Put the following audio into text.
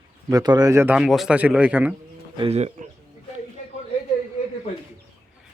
ভেতরে এই যে ধান বস্তা ছিল এখানে, এই যে।